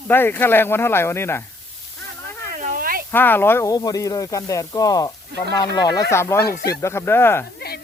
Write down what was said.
ได้ค่าแรงวันเท่าไหร่วันนี้น่ะ 500 500 โอ้ พอดีเลย กันแดดก็ประมาณหลอดละ 360 นะครับเด้อ